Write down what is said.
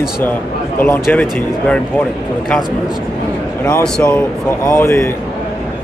The longevity is very important for the customers, and also for all the